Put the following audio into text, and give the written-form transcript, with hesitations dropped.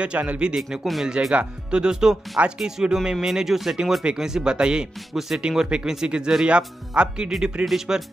Channel भी देखने को मिल जाएगा। तो दोस्तों आज के इस वीडियो में मैंने जो सेटिंग और फ्रीक्वेंसी बताई है उस सेटिंग और फ्रीक्वेंसी के जरिए आप आपकी DD free dish पर।